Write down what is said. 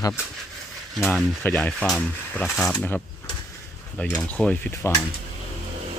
ครับ งานขยายฟาร์มปลาคาร์ฟนะครับ ระยองโค้ยฟิชฟาร์ม